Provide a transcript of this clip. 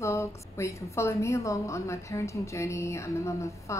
Vlogs, where you can follow me along on my parenting journey. I'm a mum of